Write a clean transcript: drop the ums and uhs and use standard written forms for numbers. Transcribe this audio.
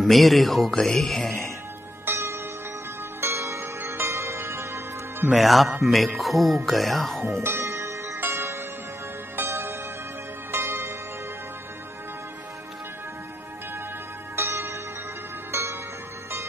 मेरे हो गए हैं। मैं आप में खो गया हूँ।